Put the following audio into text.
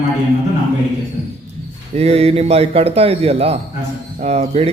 ಮಾಡಿ ಅನ್ನೋದು ನಮ್ಮ ಬೇಡಿಕೆ ಸರ್. ಈಗ ಈ ನಿಮ್ಮ ಈ ಕಡತ ಇದೆಯಲ್ಲ, ಹಾಂ ಸರ್. ಬೇಡಿಕೆ.